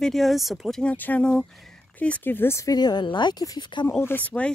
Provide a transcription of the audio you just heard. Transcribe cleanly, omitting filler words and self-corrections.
Videos, supporting our channel. Please give this video a like if you've come all this way.